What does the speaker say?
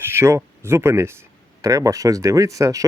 Що зупинись. Треба щось дивитися, щось.